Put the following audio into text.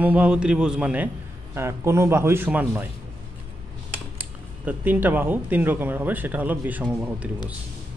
সমবাহু ত্রিভুজ মানে কোনো বাহুই সমান নয়। তো তিনটা বাহু তিন রকমের হবে, সেটা হলো বিষমবাহু ত্রিভুজ।